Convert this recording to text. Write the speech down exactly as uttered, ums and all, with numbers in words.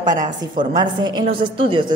Para así formarse en los estudios de